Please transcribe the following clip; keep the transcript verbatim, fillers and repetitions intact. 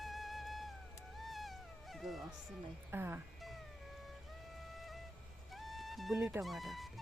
ఇగో వస్తున్నాయి. ఆ. బుల్లి టమాటా.